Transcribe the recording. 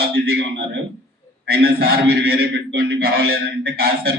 బిజీగా ఉన్నారు. అయినా సార్ మీరు వేరే పెట్టుకోండి పర్వాలేదంటే, కాదు సార్.